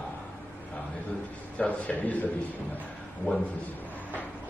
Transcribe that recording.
啊，那是叫潜意识里行的，温字形。